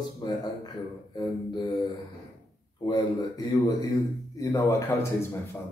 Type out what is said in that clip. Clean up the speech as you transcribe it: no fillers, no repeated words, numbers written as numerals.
My uncle, and well, he in our culture is my father.